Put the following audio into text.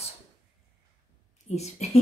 He's